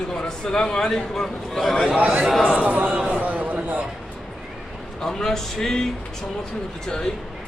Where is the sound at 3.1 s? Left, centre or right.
Right.